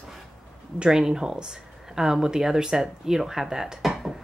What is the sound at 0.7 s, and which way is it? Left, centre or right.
A woman's voice, centre.